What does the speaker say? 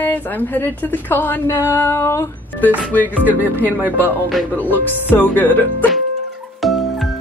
Guys, I'm headed to the con now. This wig is gonna be a pain in my butt all day, but it looks so good.